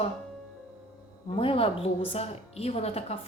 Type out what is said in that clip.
Мила блуза, і вона така.